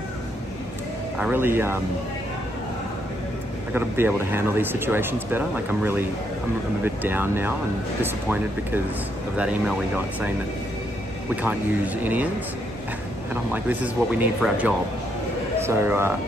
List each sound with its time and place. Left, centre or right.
1.1 s speech: centre
3.7 s speech: centre
11.4 s speech: centre
13.3 s speech: centre